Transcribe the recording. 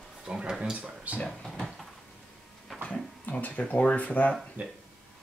Bonecracker inspires. Yeah. Okay, I'll take a glory for that. Yeah.